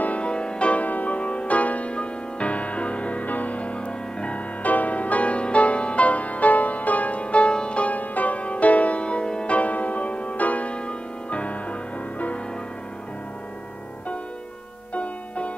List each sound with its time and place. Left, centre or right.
0.0 s music: left
15.0 s music: left